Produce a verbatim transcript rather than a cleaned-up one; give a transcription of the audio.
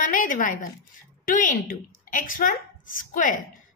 One, ఇది y one. Two into x one square.